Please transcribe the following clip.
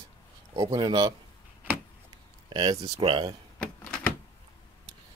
Open it up as described.